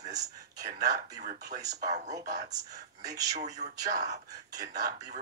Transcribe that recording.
Cannot be replaced by robots, make sure your job cannot be.